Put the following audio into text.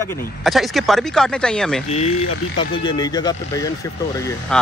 कि नहीं? अच्छा, इसके पर भी काटने चाहिए हमें? जी, अभी तक ये नई जगह पे भैया शिफ्ट हो रही है।